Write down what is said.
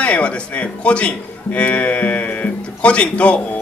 円はですね、個人と。